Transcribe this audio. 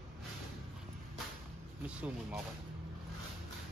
Mitsu 11.